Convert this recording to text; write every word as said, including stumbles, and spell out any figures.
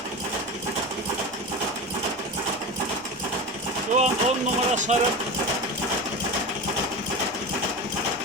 Şu an on numara sarım.